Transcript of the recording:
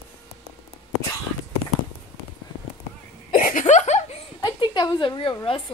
I think that was a real wrestler.